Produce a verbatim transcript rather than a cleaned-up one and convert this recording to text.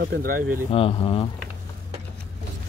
O pendrive ali. Aham.